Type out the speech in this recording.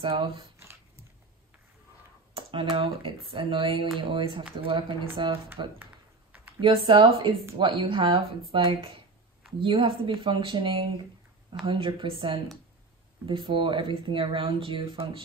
Yourself. I know it's annoying when you always have to work on yourself, but yourself is what you have. It's like you have to be functioning 100% before everything around you functions.